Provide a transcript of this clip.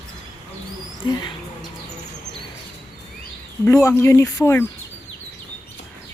There. Blue ang uniform.